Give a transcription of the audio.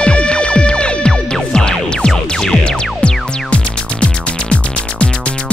The final frontier.